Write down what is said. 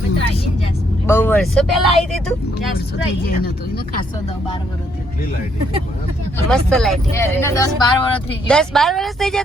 બહુ વર્ષો પહેલા આવી હતી તું. વર્ષો થઈ ગયા એને તો, એને ખાસો 10-12 વર્ષ. મસ્ત લાઇટિંગ. 10-12 વર્ષ થઈ ગયા. 10-12 વર્ષ થઈ ગયા.